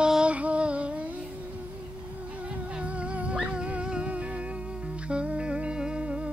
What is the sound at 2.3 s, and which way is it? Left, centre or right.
Dog, right.